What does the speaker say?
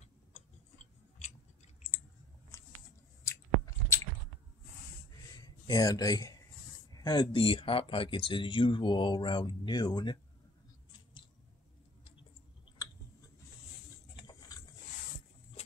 And I had the Hot Pockets as usual around noon.